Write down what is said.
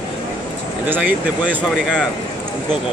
Entonces aquí te puedes fabricar un poco.